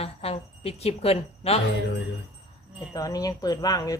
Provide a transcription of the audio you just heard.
ทางปิดคลิปขึ้นเนาะ โดยโดยโดย แต่ตอนนี้ยังเปิดว่างอยู่